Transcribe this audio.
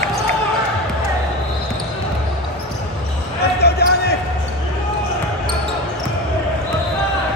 Let's go, Johnny!